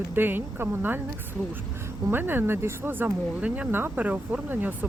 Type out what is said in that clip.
День комунальних служб. У мене надійшло замовлення на переоформлення.